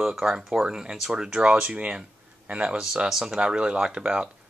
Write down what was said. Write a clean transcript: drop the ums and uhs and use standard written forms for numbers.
Book are important and sort of draws you in. And that was something I really liked about